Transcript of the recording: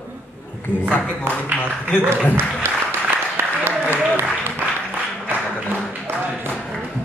Oke. Sakit mau nikmat. Gitu.